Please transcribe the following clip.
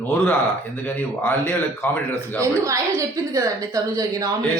నోరు రాలా. ఎందుకని? వాళ్ళే వాళ్ళకి కాంపిటీటర్స్ కాబట్టి. ఎందుకు ఆయన చెప్పింది కదండి తనుజకి నామినేషన్.